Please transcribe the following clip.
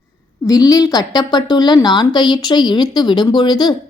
வில்லில் கட்டப்பட்டுள்ள நான்கயிற்றை இழுத்து விடும்பொழுது.